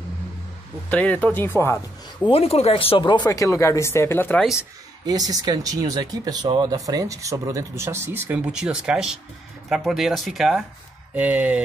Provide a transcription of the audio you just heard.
O trailer todinho forrado. O único lugar que sobrou foi aquele lugar do step lá atrás. Esses cantinhos aqui, pessoal, ó, da frente, que sobrou dentro do chassi, que eu embuti as caixas, para poder elas ficar.